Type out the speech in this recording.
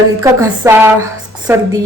इतका घसा, सर्दी.